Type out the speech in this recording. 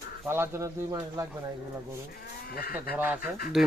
পালার জন্য 2 মাস লাগবে না, এগুলো গরু গোস্ত ধরা আছে। 2।